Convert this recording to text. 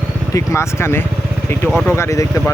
ঠিক মাঝখানে একটি অটো গাড়ি দেখতে।